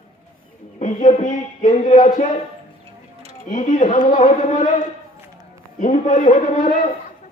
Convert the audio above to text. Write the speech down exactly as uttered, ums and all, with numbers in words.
BJP কেন্দ্রে আছে, ইডির হামলা হতে পারে, ইনকোয়ারি হতে পারে।